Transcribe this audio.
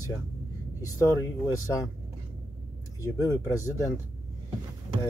Historii USA, gdzie były prezydent.